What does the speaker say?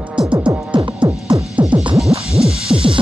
(no speech)